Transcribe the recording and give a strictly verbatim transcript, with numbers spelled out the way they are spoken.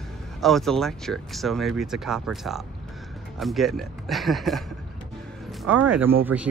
Oh, it's electric, so maybe it's a copper top. I'm getting it. All right, I'm over here.